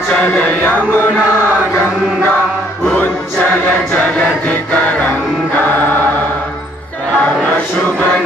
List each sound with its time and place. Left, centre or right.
0.1 s music: centre
5.0 s music: left
7.2 s music: centre